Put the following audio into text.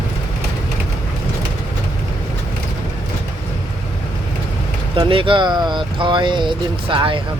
ตอนนี้ก็ทอยดินทรายครับ